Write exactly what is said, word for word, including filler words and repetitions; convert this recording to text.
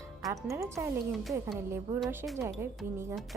আপনারা চাইলে কিন্তু এখানে লেবুর রসের জায়গায় ভিনিগারটা।